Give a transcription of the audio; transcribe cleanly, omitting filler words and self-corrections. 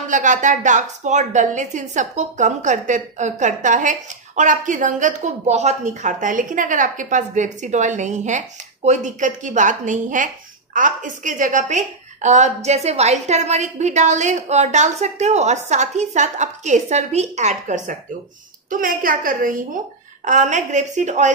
लगाता है, dark spot, dullness, इन सबको कम करता है और आपकी रंगत को बहुत निखारता है। लेकिन अगर आपके पास ग्रेपसीड ऑयल नहीं है, कोई दिक्कत की बात नहीं है, आप इसके जगह पे जैसे वाइल्ड टर्मरिक भी डाल सकते हो और साथ ही साथ आप केसर भी ऐड कर सकते हो। तो मैं क्या कर रही हूँ, मैं ग्रेपसीड ऑयल